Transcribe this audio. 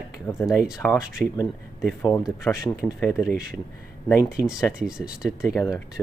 Of the Knights' harsh treatment, they formed the Prussian Confederation, 19 cities that stood together to